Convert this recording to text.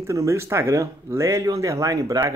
No meu Instagram, Lélio_Braga.